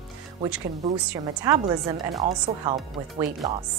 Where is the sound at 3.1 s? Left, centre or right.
Centre.